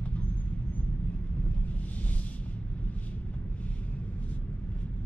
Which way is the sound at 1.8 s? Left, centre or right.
Left.